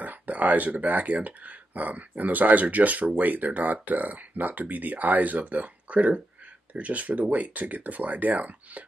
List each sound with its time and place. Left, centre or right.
0.0 s speech: right